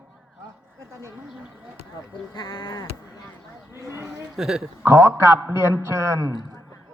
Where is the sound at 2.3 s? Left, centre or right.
Left.